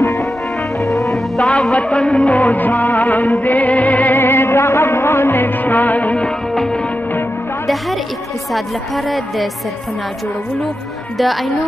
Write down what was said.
دا وطن مو ځان دی د افغانستان. د هر اقتصاد لپاره د سرپناه جوړولو د عینو.